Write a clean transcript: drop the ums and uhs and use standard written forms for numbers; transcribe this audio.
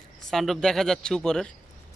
Sunroof দেখা যাচ্ছে উপরের।